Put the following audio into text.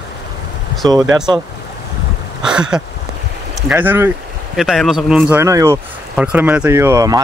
So that's all गाइसहरू। यता हेर्न सक्नुहुन्छ होइन, यो भर्खर मैले चाहिँ यो।